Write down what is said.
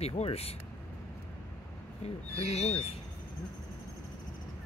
Horse. Pretty horse.